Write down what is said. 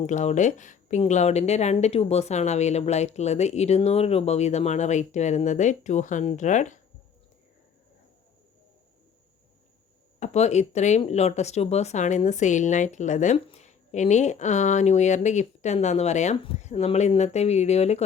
Cloud. Pink ക്ലൗഡിന്റെ രണ്ട് ട്യൂബേഴ്സാണ് available ആയിട്ടുള്ളത്. 200 രൂപ വീതമാണ് റേറ്റ് വരുന്നത്, 200. അപ്പോൾ ഇത്രയും ലോട്ടസ് ട്യൂബേഴ്സാണ് ഇന്ന് സെയിലിനായിട്ടുള്ളത്. ഇനി ന്യൂ ഇയറിന്റെ ഗിഫ്റ്റ് എന്താണെന്ന് പറയാം. നമ്മൾ ഇന്നത്തെ വീഡിയോയിൽ.